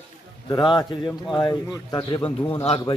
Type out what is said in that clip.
تہٕ راتھ ییٚلہِ یِم آیہِ تقریٖباً دوٗن 1 بجے۔